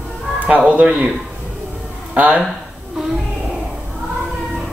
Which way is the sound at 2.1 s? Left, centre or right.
Right.